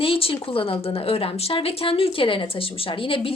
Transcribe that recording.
Ne için kullanıldığını öğrenmişler ve kendi ülkelerine taşımışlar. Yine